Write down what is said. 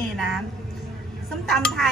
นะ ส้มตำไทย